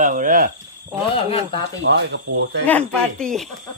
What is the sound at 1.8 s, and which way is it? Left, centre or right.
Speech, right.